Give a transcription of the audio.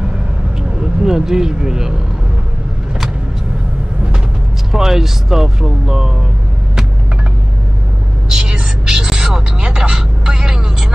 Bu nə deyir belə? Ay estağfurullah. Через 600 метров поверните.